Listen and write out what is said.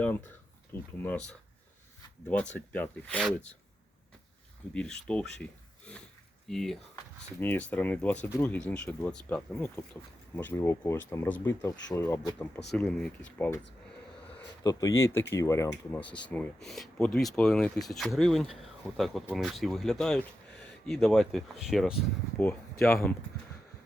Тут у нас 25-й палець, більш товщий. І з однієї сторони 22, з іншої 25. Ну, тобто, можливо, у когось там розбито що, або там посилений якийсь палець. Тобто є і такий варіант у нас існує. По 2,5 тисячі гривень. Отак от вони всі виглядають. І давайте ще раз по тягам.